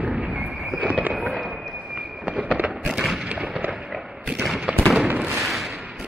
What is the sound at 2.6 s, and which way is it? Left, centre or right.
Fireworks, centre.